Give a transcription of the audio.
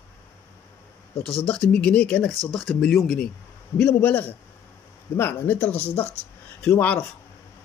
لو تصدقت ب 100 جنيه كأنك تصدقت بمليون جنيه بلا مبالغه. بمعنى ان انت لو تصدقت في يوم عرفه.